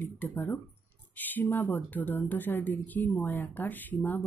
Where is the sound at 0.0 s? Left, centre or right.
Left.